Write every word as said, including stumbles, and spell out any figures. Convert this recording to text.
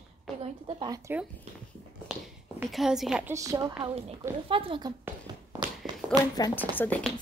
We're going to the bathroom because we have to show how we make wudu. Fatima, come. Go in front so they can.